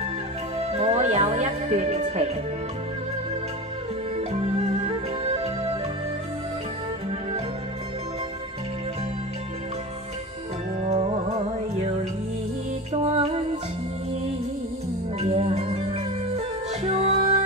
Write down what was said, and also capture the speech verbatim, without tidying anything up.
我有一段情。我有一段情呀。